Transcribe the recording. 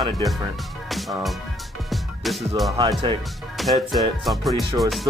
Of different. This is a high-tech headset, so I'm pretty sure it's still